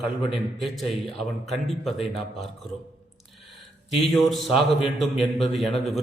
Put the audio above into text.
கள்வனின் பேச்சை அவன் கண்டிப்பதை நாம் பார்க்கிறோம். தீயோர் சாக வேண்டும் என்பது எனது.